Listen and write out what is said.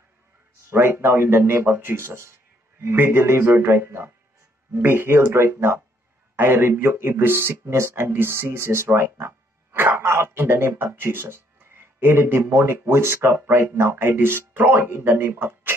Right now, in the name of Jesus. Be delivered right now. Be healed right now. I rebuke every sickness and diseases right now. Come out in the name of Jesus. Any demonic witchcraft right now, I destroy in the name of